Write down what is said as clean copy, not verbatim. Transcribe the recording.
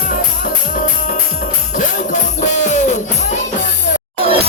Jai Congress.